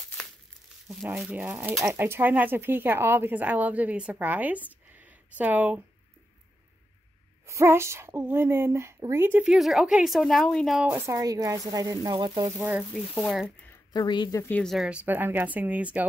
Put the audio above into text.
I have no idea. I try not to peek at all because I love to be surprised. So, fresh linen reed diffuser. Okay, so now we know. Sorry, you guys, that I didn't know what those were before, the reed diffusers, but I'm guessing these go